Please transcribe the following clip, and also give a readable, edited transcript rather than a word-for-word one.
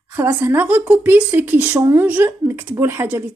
خلاص، هنا recopier ce qui change، نكتبوا الحاجة اللي.